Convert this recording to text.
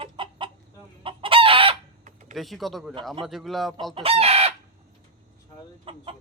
দেশি কত করে? আমরা যেগুলা পালতেছি? 350।